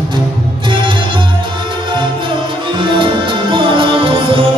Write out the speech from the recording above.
Que me parte un día para gozar.